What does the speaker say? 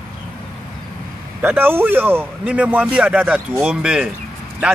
Dada huyo nimemwambia, dada tuombe.